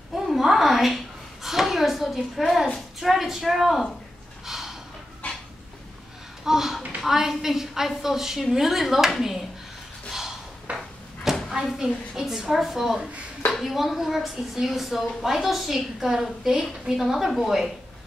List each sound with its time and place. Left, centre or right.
0.1 s a sound: centre
3.0 s a woman's voice: centre
4.5 s gasp: centre
6.4 s a sound: centre
7.0 s a woman's voice: centre
10.7 s drawer open or close: right
11.5 s a woman's voice: centre